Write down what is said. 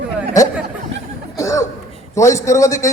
હે? ચોઈસ કરવાથી કઈ.